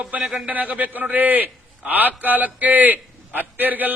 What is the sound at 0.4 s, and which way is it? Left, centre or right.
A man's voice, right.